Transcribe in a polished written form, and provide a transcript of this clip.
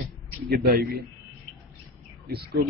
गिद्ध आई हुई है, इसको।